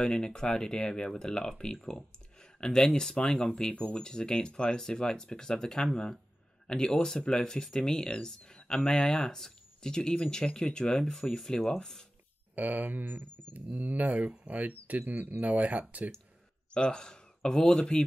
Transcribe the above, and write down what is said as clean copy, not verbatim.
In a crowded area with a lot of people. And then you're spying on people, which is against privacy rights because of the camera. And you're also below 50 meters. And may I ask, did you even check your drone before you flew off? No, I didn't know I had to. Ugh, of all the people.